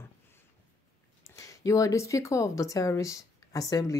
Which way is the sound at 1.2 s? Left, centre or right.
Left.